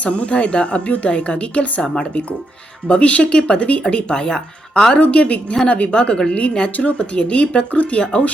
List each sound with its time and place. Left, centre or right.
0.0 s a woman's voice: left; by 4.9 s centre
4.9 s a woman's voice: left